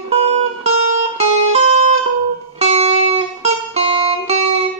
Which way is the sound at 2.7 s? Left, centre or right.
Centre.